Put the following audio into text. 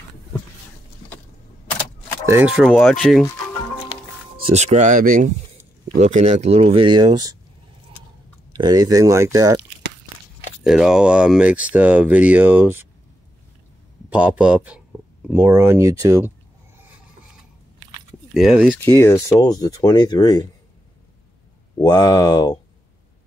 Thanks for watching, subscribing, looking at the little videos, anything like that. It all makes the videos pop up more on YouTube. Yeah, these Kia soles to 23. Wow.